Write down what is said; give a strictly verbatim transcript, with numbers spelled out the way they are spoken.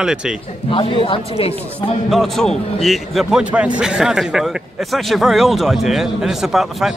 Are you anti-racist? Not at all. You, The point about intersectionality, though, it's actually a very old idea, and it's about the fact.